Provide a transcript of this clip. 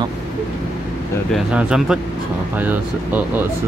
6点33分，车牌是224。